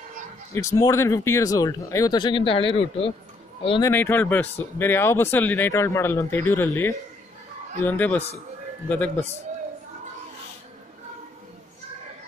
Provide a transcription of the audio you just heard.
It's more than 50 years old. 50 ವರ್ಷಕ್ಕಿಂತ ಹಳೆ route. ಅದೊಂದೇ night halt bus, ಬೇರೆ ಯಾವ ಬಸ್ಸಲ್ಲಿ ನೈಟ್ ಹಾಲ್ಟ್ ಮಾಡಲ್ವಂತೆ ಯಡಿಯೂರಲ್ಲಿ. ಇದೊಂದೇ ಬಸ್ಸು, ಗದಗ ಬಸ್.